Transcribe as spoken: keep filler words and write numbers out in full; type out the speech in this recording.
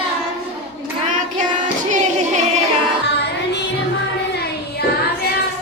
નાખ્યા છે. નિર્મળ લઈ આવ્યા.